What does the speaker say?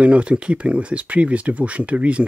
Not in keeping with his previous devotion to reason.